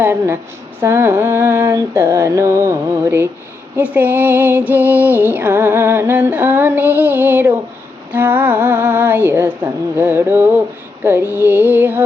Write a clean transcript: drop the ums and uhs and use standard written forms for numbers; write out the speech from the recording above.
સંતનો રે. સેજે આનંદ અનેરો થાય, સંગડો કરીએ.